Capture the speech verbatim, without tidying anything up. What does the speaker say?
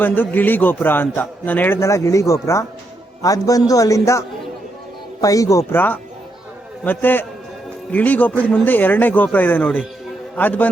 ಬಂದು ಗಿಳಿ ಗೋಪುರ ಅಂತ ನಾನು ಹೇಳಿದ್ನಲ್ಲ, ಗಿಳಿ ಗೋಪುರ. ಅದು ಬಂದು ಅಲ್ಲಿಂದ ಪೈ ಗೋಪುರ. ಮತ್ತು ಗಿಳಿ ಗೋಪುರದ ಮುಂದೆ ಎರಡನೇ ಗೋಪುರ ಇದೆ ನೋಡಿ, ಅದು ಬಂದು.